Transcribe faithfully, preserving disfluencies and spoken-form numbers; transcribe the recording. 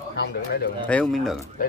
Không đừng lấy đường. Thiếu miếng đường.